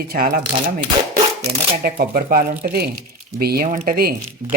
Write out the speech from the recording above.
చాలా బలం ఇది. ఎందుకంటే కొబ్బరి పాలు ఉంటుంది, బియ్యం ఉంటుంది.